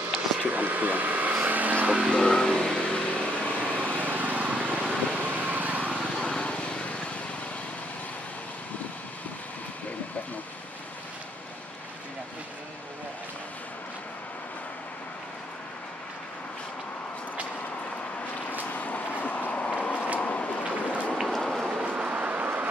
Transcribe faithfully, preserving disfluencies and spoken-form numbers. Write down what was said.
Chú ăn tiền.